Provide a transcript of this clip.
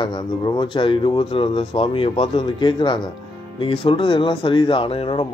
அந்த பிரம்மச்சாரி ரூபத்தில் வந்த சுவாமியை பார்த்து வந்து கேட்குறாங்க, நீங்கள் சொல்கிறது எல்லாம் சரிதான், ஆனால் என்னோட